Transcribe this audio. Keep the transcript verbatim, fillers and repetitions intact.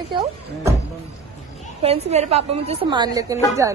क्यों फ्रेंड्स, मेरे पापा मुझे सामान लेके नहीं जाने।